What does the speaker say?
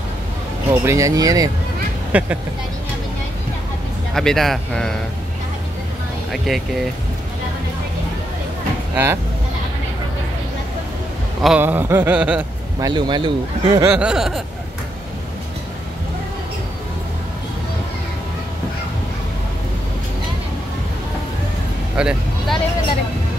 Oh, boleh nyanyi ni. Habis dah. Ha. Okey, okey. Ha? Oh. Malu, malu. Oh, dah. Tarik, tarik.